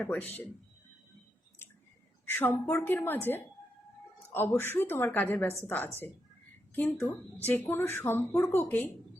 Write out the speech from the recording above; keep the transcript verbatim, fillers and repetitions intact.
Question, সম্পর্কের মাঝে অবশ্যই তোমার কাজের ব্যস্ততা আছে, কিন্তু যে কোনো সম্পর্ককেই।